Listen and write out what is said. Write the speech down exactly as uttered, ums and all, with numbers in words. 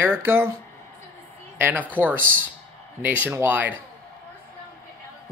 America, and of course, nationwide.